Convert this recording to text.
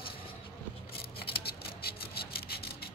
(no speech)